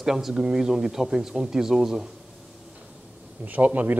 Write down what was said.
Ganze Gemüse und die Toppings und die Soße. Und schaut mal, wie